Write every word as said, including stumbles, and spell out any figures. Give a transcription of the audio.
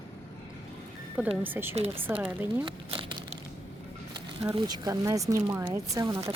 Подивимося, що є всередині. Ручка не знімається, вона так.